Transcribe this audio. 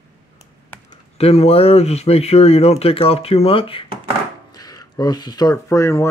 Thin wires, just make sure you don't take off too much, or else to start fraying wires.